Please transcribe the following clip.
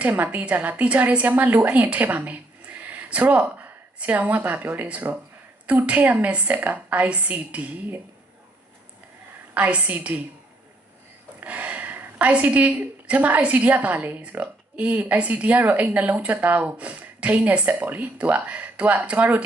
ထည့်မှာတီးကြလား။တီးကြတယ်ဆရာမလိုအပ်ရင်ထည့်ပါမယ်ဆိုတော့ဆရာဝန်ကဘာပြောလဲဆိုတော့ तू ထည့်ရမယ့်စက်က ICD တဲ့။ ICD ICD ဆရာမ ICD ကဘာလဲဆိုတော့အေး ICD ကတော့အဲ့နှလုံးကြွက်သားကိုထိန်းတဲ့စက်ပေါ့လေ။ သူကကျမတို့